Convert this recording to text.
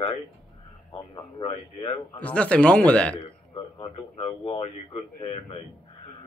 On that radio. There's nothing wrong with it. But I don't know why you couldn't hear me.